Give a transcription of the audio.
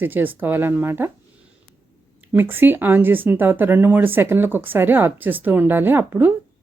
చేసుకోవాలన్నమాట. Mixie on చేసిన తర్వాత 2-3 సెకండ్లకు ఒకసారి ఆఫ్ చేస్తూ ఉండాలి. అప్పుడు